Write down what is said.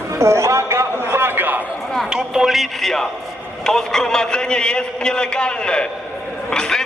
Uwaga, uwaga! Tu policja! To zgromadzenie jest nielegalne!